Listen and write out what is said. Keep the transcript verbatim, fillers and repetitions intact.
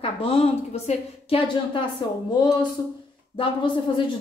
Acabando, que você quer adiantar seu almoço, dá pra você fazer de